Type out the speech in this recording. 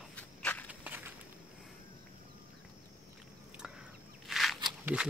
This